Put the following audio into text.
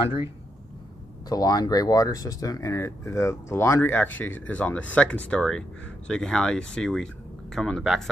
Laundry to lawn graywater system, and the laundry actually is on the second story, so you can how you see we come on the back side.